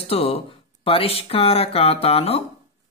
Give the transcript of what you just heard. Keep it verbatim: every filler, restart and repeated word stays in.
పరిష్కార ఖాతాను.